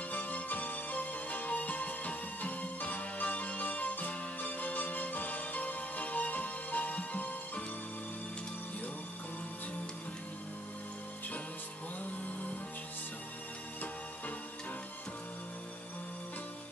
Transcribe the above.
You're going to reap just what you sow.